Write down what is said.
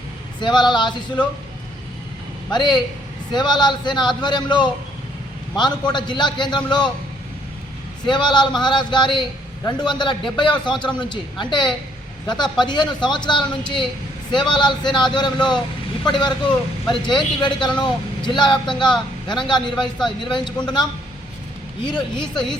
సేవాలాల్ ఆశీస్సులు. మరి సేవాలాల్ సేన ఆధ్వర్యంలో మానుకోట జిల్లా కేంద్రంలో సేవాలాల్ మహారాజ్ గారి 270వ సంవత్సరం నుంచి, అంటే గత 15 సంవత్సరాల నుంచి సేవాలాల్ సేన ఆధ్వర్యంలో ఇప్పటి వరకు మరి జయంతి వేడుకలను జిల్లా వ్యాప్తంగా ఘనంగా నిర్వహించుకుంటున్నాం. ఈ ఈ.